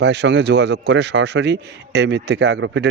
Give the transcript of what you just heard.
ভাইয়ের সঙ্গে যোগাযোগ করে সরাসরি এই মৃত্তিকা অ্যাগ্রোফিডের।